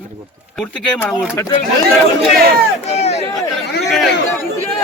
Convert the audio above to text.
గుర్తుకే మన ఓటు.